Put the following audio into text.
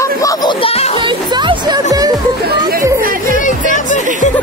Яйца ще.